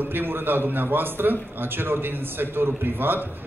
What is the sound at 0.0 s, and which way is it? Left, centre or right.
A man's voice, right.